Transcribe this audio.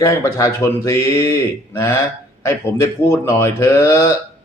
กล้งประชาชนสินะ ให้ผมได้พูดหน่อยเถอะ